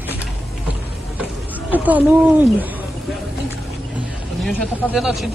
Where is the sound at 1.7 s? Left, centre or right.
Centre.